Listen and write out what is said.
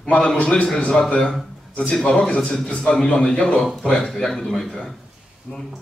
Мали можливість реалізувати за ці 2 роки, за ці 32 мільйони євро проекти, як ви думаєте?